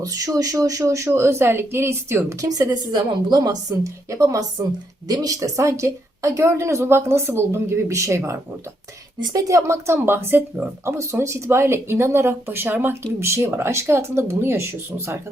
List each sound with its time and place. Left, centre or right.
0.0 s a woman's voice: right
2.5 s a woman's voice: right
3.3 s a woman's voice: right
9.2 s speech: right
10.9 s speech: right
13.1 s speech: right